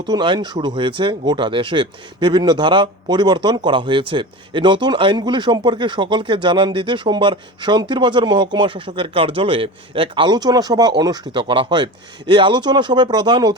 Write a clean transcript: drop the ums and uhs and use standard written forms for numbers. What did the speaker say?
নতুন আইন শুরু হয়েছে গোটা দেশে। বিভিন্ন ধারা পরিবর্তন করা হয়েছে। এই নতুন আইনগুলি সম্পর্কে সকলকে জানান দিতে সোমবার শান্তিরবাজার মহকুমা শাসকের কার্যালয়ে এক আলোচনা সভা অনুষ্ঠিত করা হয়। এই আলোচনা সভায় প্রধান